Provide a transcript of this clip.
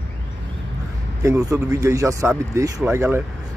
Quem gostou do vídeo aí já sabe, deixa o like, galera.